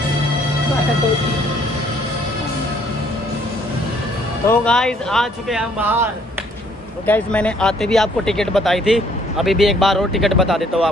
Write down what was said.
तो गाइस आ चुके हैं हम बाहर। तो गाइस मैंने आते भी आपको टिकट बताई थी, अभी भी एक बार और टिकट बता देता हूँ।